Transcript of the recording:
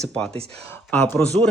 Сипатись. А прозоре.